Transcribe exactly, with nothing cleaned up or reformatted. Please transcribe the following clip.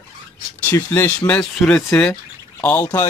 Çiftleşme süresi altı ay.